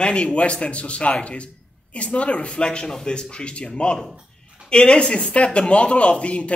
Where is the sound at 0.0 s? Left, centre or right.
Left.